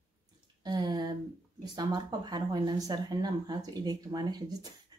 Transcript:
ምስ ተማርኮ ብሓደ ኮይና ንሰርሕ ኢና፣ ምክንያቱ ኢደይ ከማኒ ሕጂ።